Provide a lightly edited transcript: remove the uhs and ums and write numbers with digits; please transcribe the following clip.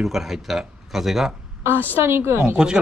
から入った風が、あ、下に行くように。こっちか